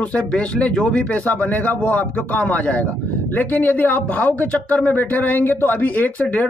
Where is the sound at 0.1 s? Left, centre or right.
Centre.